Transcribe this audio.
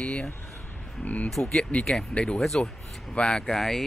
phụ kiện đi kèm đầy đủ hết rồi. Và cái